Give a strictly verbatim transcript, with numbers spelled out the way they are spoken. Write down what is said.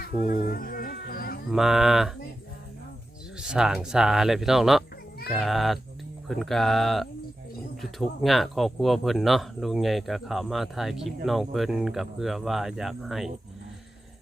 ผู้ มา สร้างสาแหละพี่น้องเนาะกะเพิ่นกะ จุทุกข์ยากครอบครัวเพิ่นเนาะลุงใหญ่ก็เข้ามาถ่ายคลิปน้องเพิ่นก็เพื่อว่าอยากให้